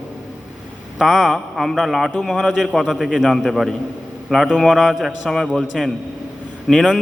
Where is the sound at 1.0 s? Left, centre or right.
Centre.